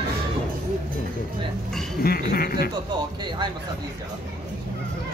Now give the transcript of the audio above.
Mislim da je to to, okej, ajmo sad izjava.